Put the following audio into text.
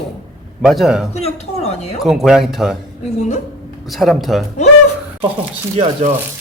맞아요. 그냥 털 아니에요? 그건 고양이 털. 이거는? 사람 털. 허허, 신기하죠?